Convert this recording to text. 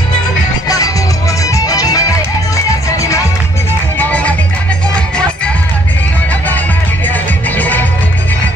Da rua, onde o mangaeiro ia se animar. Uma brincada com uma assada e olha pra Maria.